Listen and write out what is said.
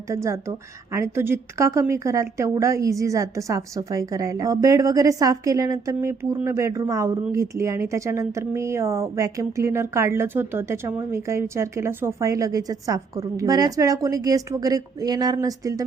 जातो आणि तो जितका कमी कराल तेवढा इझी जातं साफसफाई करायला. बेड वगैरे साफ केल्यानंतर मी पूर्ण बेडरूम आवरून घेतली आणि त्याच्यानंतर मी व्हॅक्युम क्लीनर काढलंच होतं, त्याच्यामुळे मी काही विचार केला सोफाही लगेचच साफ करून घेऊ. बऱ्याच वेळा कोणी गेस्ट वगैरे येणार नसतील तर.